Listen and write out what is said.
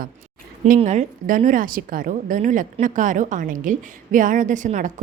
നിങ്ങൾ ധനുരാശിക്കാരോ ധനുലഗ്നക്കാരോ ആണെങ്കിൽ വ്യാഴദശ നടക്കുന്നു.